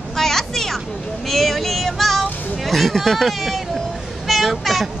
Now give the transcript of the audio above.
Olha assim, ó. Meu limão, meu limoeiro, meu pé.